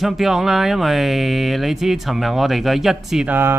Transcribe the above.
唱 Beyond 啦，因為你知尋日我哋嘅一節啊。